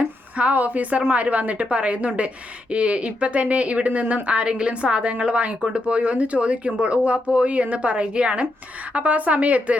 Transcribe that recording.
ആ ഓഫീസർമാർ വന്നിട്ട് പറയുന്നുണ്ട്, ഇപ്പം തന്നെ ഇവിടെ നിന്നും ആരെങ്കിലും സാധനങ്ങൾ വാങ്ങിക്കൊണ്ട് പോയോ എന്ന് ചോദിക്കുമ്പോൾ ഓ ആ പോയി എന്ന് പറയുകയാണ്. അപ്പോൾ ആ സമയത്ത്